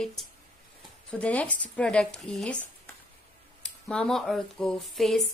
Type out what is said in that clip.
So the next product is Mamaearth को face.